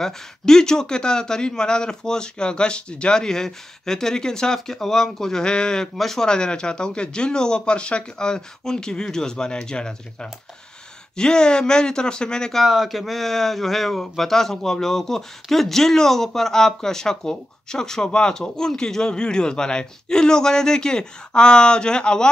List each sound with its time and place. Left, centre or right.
0.0 s speech: centre
12.6 s speech: centre